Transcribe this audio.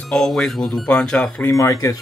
Always we'll do pawn shop, flea markets,